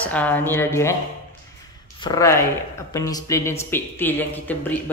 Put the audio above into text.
Ni lah dia eh. Fry apa ni, Splendent Spadetail yang kita breed.